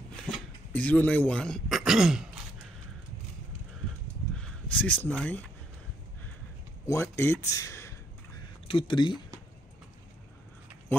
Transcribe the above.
091 69 18 23.